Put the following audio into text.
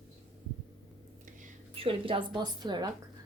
Şöyle biraz bastırarak.